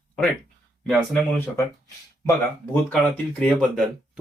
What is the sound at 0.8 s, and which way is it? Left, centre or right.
Speech, centre.